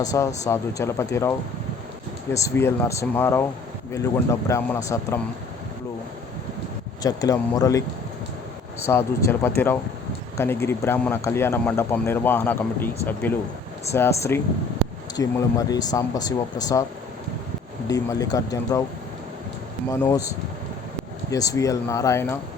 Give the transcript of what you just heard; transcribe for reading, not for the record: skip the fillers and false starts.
సాధు చలపతిరావు, ఎస్విఎల్ నరసింహారావు, వెలుగొండ బ్రాహ్మణ సత్రంలు చక్కిలం మురళి, సాధు చలపతిరావు, కనిగిరి బ్రాహ్మణ కళ్యాణ మండపం నిర్వహణ కమిటీ సభ్యులు Sastry, Cheemalamarri సాంబశివప్రసాద్, D Mallikarjunarao, Manoj, SVL Narayana.